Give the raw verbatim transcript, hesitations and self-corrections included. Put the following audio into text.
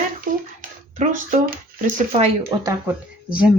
Зверху просто присипаю отак от землею.